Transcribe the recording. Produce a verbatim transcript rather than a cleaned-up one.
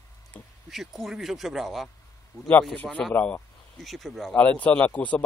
Już się kurwiszą przebrała. Jak to się przebrała? Już się przebrała. Ale co, na kuso?